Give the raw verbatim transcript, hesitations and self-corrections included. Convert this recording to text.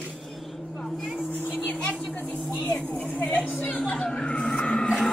You get extra because he's scared. Okay?